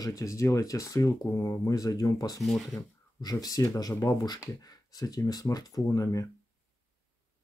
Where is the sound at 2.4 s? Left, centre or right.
Centre.